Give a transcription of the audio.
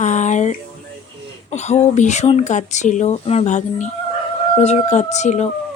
আর ও ভীষণ কাঁদছিল, আমার ভাগ্নি প্রচুর কাঁদছিল।